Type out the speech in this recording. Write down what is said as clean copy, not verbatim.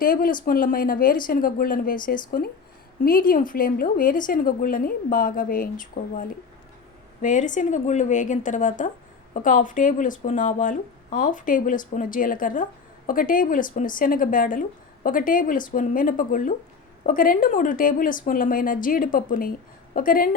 Table స్పూన్లమైన వేరుశనగ గుళ్ళను వేసేసుకొని medium ఫ్లేమ్లో వేరుశనగ గుళ్ళని బాగా వేయించుకోవాలి. వేరుశనగ గుళ్ళు వేగిన తర్వాత ఒక half table spoon ఆవాలు, half table spoon జీలకర్ర, ఒక టేబుల్ స్పూన్ శనగబేడలు, ఒక టేబుల్ స్పూన్ మినపగుళ్ళు, ఒక 2-3 టేబుల్ స్పూన్లమైన జీడిపప్పుని, ఒక 2